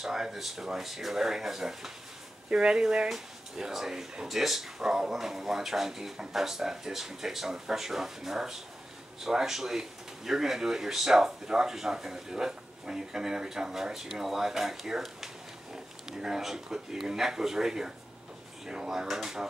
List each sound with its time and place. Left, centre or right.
0.0 s speech: centre
2.5 s speech: centre